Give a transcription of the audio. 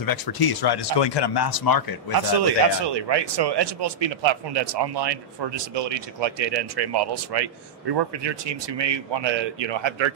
Of expertise, right? Is going kind of mass market with AI. Absolutely, right? So Edge Impulse being a platform that's online for disability to collect data and train models, right? We work with your teams who may want to, have direct